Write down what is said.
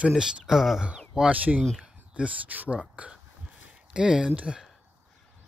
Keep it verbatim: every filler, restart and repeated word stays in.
Finished uh, washing this truck, and